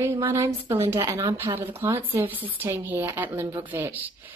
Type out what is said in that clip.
My name's Belinda and I'm part of the client services team here at Lynbrook Vet.